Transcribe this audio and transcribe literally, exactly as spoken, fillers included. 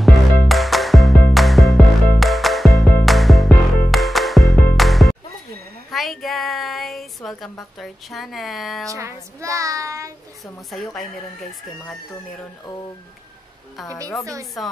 Hi guys! Welcome back to our channel. Charles Vlog. So magsayo kay meron guys kay mga to meron og uh, Robinson. Robinson.